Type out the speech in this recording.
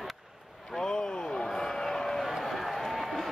Oh.